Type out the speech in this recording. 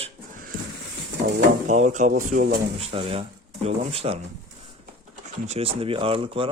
Allah'ım, power kablosu yollamamışlar ya. Yollamışlar mı? Şunun içerisinde bir ağırlık var.